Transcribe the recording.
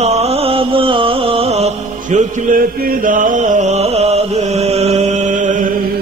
ܫܘܟܠܐ ܦܝܠܢ̈ܐ.